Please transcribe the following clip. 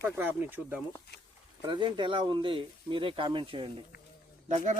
క్రాప్ని చూద్దాము. ప్రజెంట్ ఎలా ఉంది మీరే కామెంట్ చేయండి. దగ్గర.